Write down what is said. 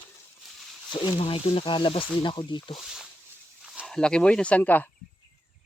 So ayun mga idol, nakalabas din ako dito. Lucky boy, nasan ka?